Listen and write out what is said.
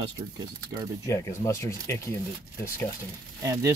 Mustard because it's garbage. Yeah, because mustard's icky and disgusting. And this.